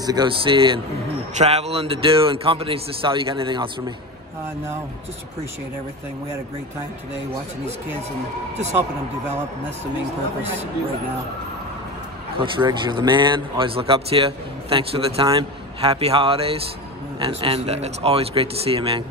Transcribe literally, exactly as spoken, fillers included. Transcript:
To go see and mm-hmm. traveling to do and companies to sell. You got anything else for me? Uh, no, just appreciate everything. We had a great time today watching these kids and just helping them develop, and that's the main purpose right now. Coach Riggs, you're the man. Always look up to you. Thanks for the time. Happy holidays. And, and uh, it's always great to see you, man.